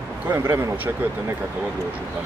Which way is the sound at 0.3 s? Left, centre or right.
Right.